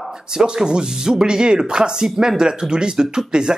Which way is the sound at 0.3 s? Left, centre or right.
Centre.